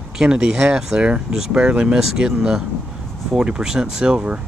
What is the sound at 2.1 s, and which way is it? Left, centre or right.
Speech, centre.